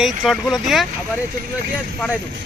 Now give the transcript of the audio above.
এই চটগুলো দিয়ে আবার এই চটগুলো দিয়ে পাঠাই দেবো।